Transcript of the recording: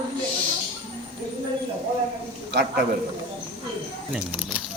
কার্ডটা বের করো।